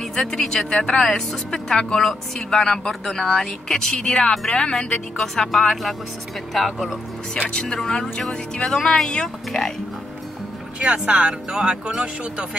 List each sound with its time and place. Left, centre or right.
0.1 s speech: centre
7.3 s speech: centre
10.8 s speech: right